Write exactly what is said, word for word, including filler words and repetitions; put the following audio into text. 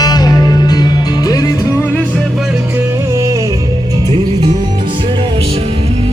तेरी धूल से बढ़ के, तेरी धूप से रोशन।